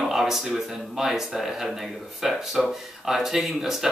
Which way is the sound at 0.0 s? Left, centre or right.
Centre.